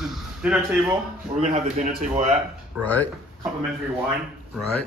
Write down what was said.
Dinner table, where we're gonna have the dinner table at. Right. Complimentary wine. Right.